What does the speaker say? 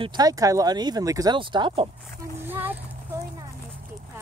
Too tight, Kyla, unevenly, because that'll stop them. I'm not pulling on it too tight.